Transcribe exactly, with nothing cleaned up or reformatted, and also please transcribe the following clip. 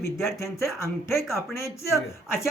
विद्यार्थ्यांचे अंगठे कापण्याचं अशा.